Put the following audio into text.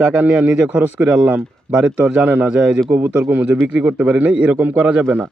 টাকা নিয়ে নিজে খরচ করে আনলাম, বাড়ির তো আর জানে না যে এই যে কবুতর কমু যে বিক্রি করতে পারি নাই, এরকম করা যাবে না।